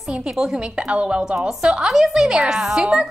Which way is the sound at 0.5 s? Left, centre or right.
Centre.